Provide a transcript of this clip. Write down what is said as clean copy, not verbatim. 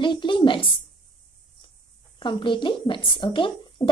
Completely melts. Completely melts. Okay.